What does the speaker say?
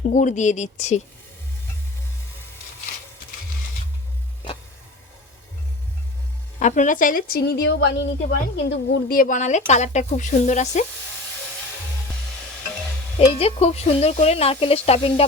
গুড় দিয়ে দিচ্ছি। আপনারা চাইলে চিনি দিয়েও বানিয়ে নিতে পারেন, কিন্তু গুড় দিয়ে বানালে কালারটা খুব সুন্দর আসে। এই যে খুব সুন্দর করে নারকেলের স্টাফিংটা।